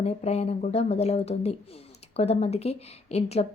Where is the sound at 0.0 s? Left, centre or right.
Left.